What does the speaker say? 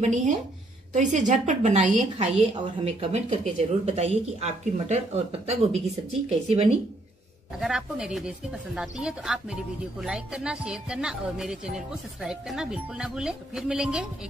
बनी है। तो इसे झटपट बनाइए, खाइए और हमें कमेंट करके जरूर बताइए कि आपकी मटर और पत्ता गोभी की सब्जी कैसी बनी। अगर आपको मेरी रेसिपी पसंद आती है तो आप मेरी वीडियो को लाइक करना, शेयर करना और मेरे चैनल को सब्सक्राइब करना बिल्कुल ना भूलें। तो फिर मिलेंगे एक।